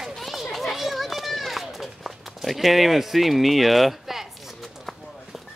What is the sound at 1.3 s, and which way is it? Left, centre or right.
Run, centre.